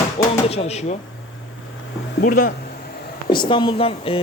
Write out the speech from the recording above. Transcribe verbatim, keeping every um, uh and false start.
O onda çalışıyor. Burada İstanbul'dan e,